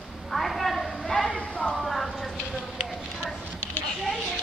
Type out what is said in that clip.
I'd rather let it fall out just a little bit because the tray.